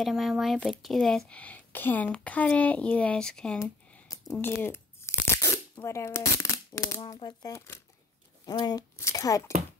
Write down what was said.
In my way, but you guys can cut it. You guys can do whatever you want with it. You want to cut.